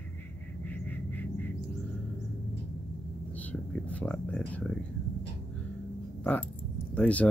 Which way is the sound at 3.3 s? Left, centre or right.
Centre.